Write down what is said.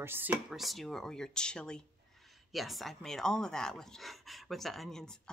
Soup or stew or your chili. Yes, I've made all of that with the onions.